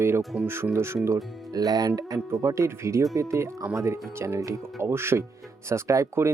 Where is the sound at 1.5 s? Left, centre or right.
Right.